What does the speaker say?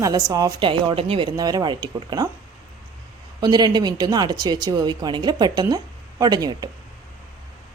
നല്ല സോഫ്റ്റായി ഉടഞ്ഞു വരുന്നവരെ വഴറ്റി കൊടുക്കണം. 1-2 മിനിറ്റ് ഒന്ന് അടച്ച് വെച്ച് വേവിക്കുവാണെങ്കിൽ പെട്ടെന്ന് ഉടഞ്ഞു കിട്ടും.